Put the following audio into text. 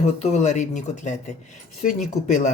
Готувала рибні котлети. Сьогодні купила.